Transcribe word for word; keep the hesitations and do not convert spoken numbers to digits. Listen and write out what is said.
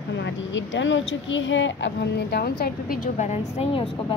हमारी ये डन हो चुकी है। अब हमने डाउन साइड पे भी जो बैलेंस नहीं है उसको।